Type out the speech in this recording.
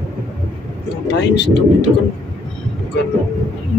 Ngapain stop itu kan bukan.